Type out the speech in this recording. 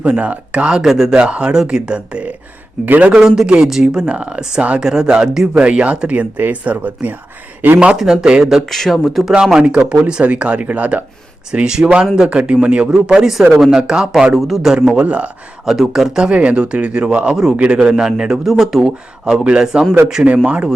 ಜೀವನ ಕಾಗದದ ಹಡಗಿದ್ದಂತೆ, ಗಿಡಗಳೊಂದಿಗೆ ಜೀವನ ಸಾಗರದ ದಿವ್ಯ ಯಾತ್ರೆಯಂತೆ ಸರ್ವಜ್ಞ. ಈ ಮಾತಿನಂತೆ ದಕ್ಷ ಮತ್ತು ಪ್ರಾಮಾಣಿಕ ಪೊಲೀಸ್ ಅಧಿಕಾರಿಗಳಾದ ಶ್ರೀ ಶಿವಾನಂದ ಕಟ್ಟಿಮನಿಯವರು ಪರಿಸರವನ್ನು ಕಾಪಾಡುವುದು ಧರ್ಮವಲ್ಲ, ಅದು ಕರ್ತವ್ಯ ಎಂದು ತಿಳಿದಿರುವ ಅವರು ಗಿಡಗಳನ್ನು ನೆಡುವುದು ಮತ್ತು ಅವುಗಳ ಸಂರಕ್ಷಣೆ ಮಾಡುವುದು.